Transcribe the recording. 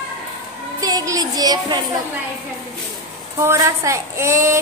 देख लीजिए फ्रेंड लोग, थोड़ा सा एक।